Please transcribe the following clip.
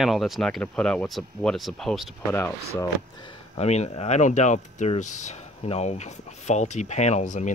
That's not going to put out what it's supposed to put out. So, I mean, I don't doubt that there's, you know, faulty panels. I mean,